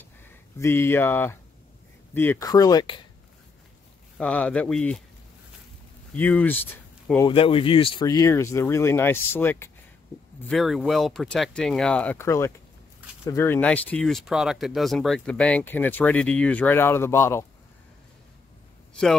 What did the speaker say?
The acrylic that we used, well, that we've used for years, the really nice, slick, very well protecting acrylic. It's a very nice to use product that doesn't break the bank, and it's ready to use right out of the bottle. So